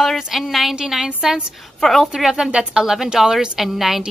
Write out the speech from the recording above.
$9.99. For all three of them, that's $11.99.